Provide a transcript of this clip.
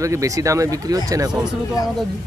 কি বেশি দামে বিক্রি হচ্ছে না কম? শুধু তো আমাদের।